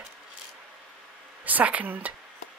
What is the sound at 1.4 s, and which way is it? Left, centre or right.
Speech, right.